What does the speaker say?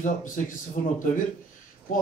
168 0.1. Bu